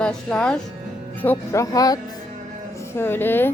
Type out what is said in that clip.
Arkadaşlar çok rahat. Şöyle.